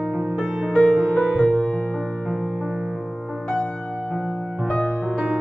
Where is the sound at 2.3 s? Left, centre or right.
Centre.